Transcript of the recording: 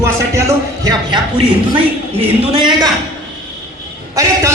हिंदुत्वासाठी आलो. ह्या पुरी हिंदू नाही, मी हिंदू नाही आहे का? अरे.